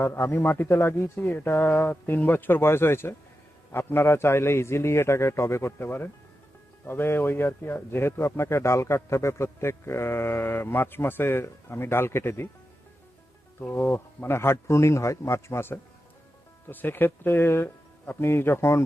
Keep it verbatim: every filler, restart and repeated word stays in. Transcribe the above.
আর আমি মাটিতে লাগিয়েছি, এটা তিন বছর বয়স হয়েছে। আপনারা চাইলে ইজিলি এটাকে টবে করতে পারেন। তবে ওই আর কি, যেহেতু আপনাকে ডাল কাটতে হবে প্রত্যেক মার্চ মাসে আমি ডাল কেটে দিই, তো মানে হার্ড প্রুনিং হয় মার্চ মাসে। তো সেক্ষেত্রে আপনি যখন